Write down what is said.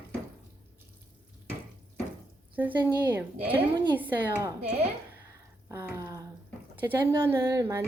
선생님, 네. 질문이 있어요. 네. 아, 짜장면을